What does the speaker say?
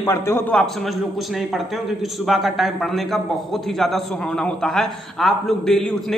पढ़ते हो तो आप समझ लो कुछ नहीं पढ़ते हो, क्योंकि सुबह का टाइम पढ़ने का बहुत ही ज्यादा सुहावना होता है। आप लोग डेली उठने